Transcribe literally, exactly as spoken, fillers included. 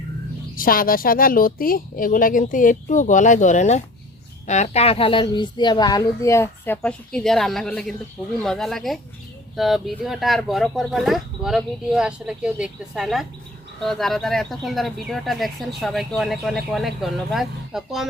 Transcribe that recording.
সাদা সাদা লতি, এগুলা কিন্তু একটু গলায় ধরে না। আর কাঁঠালের বীজ দিয়া বা আলু দিয়া চেপা শুটকি দিয়ে রান্না করলে কিন্তু খুবই মজা লাগে। তো ভিডিওটা আর বড় করবো না, বড় ভিডিও আসলে কেউ দেখতে চায় না। তো যারা যারা এতক্ষণ ধরে ভিডিওটা দেখছেন সবাইকে অনেক অনেক অনেক ধন্যবাদ। তো কম।